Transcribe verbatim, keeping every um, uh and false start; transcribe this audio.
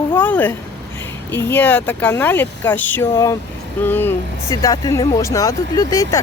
І є така наліпка, що м, сідати не можна. А тут людей так.